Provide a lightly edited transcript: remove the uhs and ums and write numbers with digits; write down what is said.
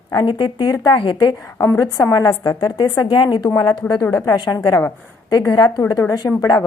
आणि ते तीर्थ आहे ते अमृत समान असतं. तर ते सगळ्यांनी तुम्हाला थोडं थोडं प्राशन करावं, ते घरात थोडं थोडं शिंपडावं.